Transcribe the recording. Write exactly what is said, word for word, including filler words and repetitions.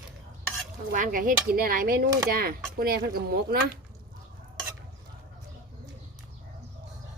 ผักหวานก็เฮ็ดกินได้หลายเมนูจ้าผู้แน่เพิ่นก็หมกเนาะ